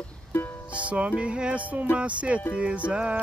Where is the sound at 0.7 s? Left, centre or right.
Right.